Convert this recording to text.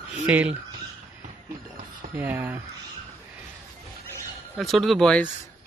Fail. He does. Yeah. Well, so do the boys.